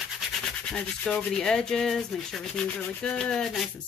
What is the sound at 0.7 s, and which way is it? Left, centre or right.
Rub, centre.